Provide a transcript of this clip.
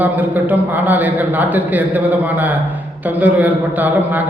இருக்கட்டும், ஆனால் எங்கள் நாட்டிற்கு எந்த விதமான தொந்தரவு ஏற்பட்டாலும் நாங்கள்.